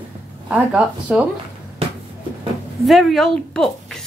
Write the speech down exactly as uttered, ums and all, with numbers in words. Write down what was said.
I got some very old books.